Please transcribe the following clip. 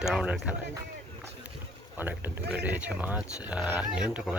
রাউন্ডের খেলায় অনেকটা দূরে রয়েছে মাছ, নিয়ন্ত্রণ।